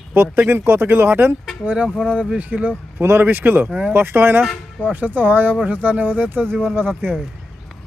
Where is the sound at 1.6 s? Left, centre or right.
Right.